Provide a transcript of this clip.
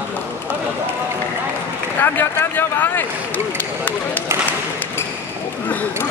แต้มเดียวแต้มเดียวไป